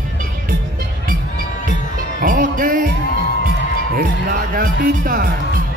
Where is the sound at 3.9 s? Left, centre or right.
Right.